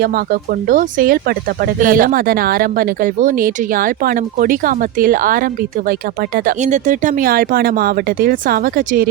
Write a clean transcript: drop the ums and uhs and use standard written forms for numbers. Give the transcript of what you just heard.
மையமாக கொண்டு செயல்படுத்தப்படுகிறது. மேலும் அதன் ஆரம்ப நிகழ்வு நேற்று யாழ்ப்பாணம் கொடிகாமத்தில் ஆரம்பித்து வைக்கப்பட்டது. இந்த திட்டம் யாழ்ப்பாண மாவட்டத்தில் சாவகச்சேரி